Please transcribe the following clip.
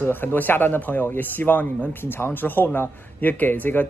很多下单的朋友也希望你们品尝之后呢，也给这个。